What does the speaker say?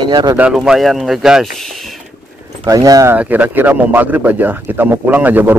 Ini rada lumayan guys. Kayaknya kira-kira mau maghrib aja, kita mau pulang aja baru.